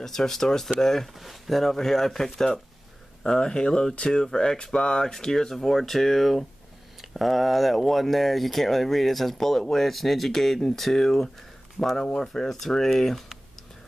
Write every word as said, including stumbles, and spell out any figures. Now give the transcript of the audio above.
Thrift stores today. Then over here I picked up uh, Halo two for Xbox, Gears of War two. Uh, that one there, you can't really read it. It says Bullet Witch, Ninja Gaiden two, Modern Warfare three.